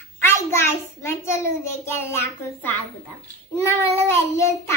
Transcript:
Hi guys, മറ്റൊരു എല്ലാവർക്കും സ്വാഗതം. ഇന്ന് നമ്മൾ വലിയൊരു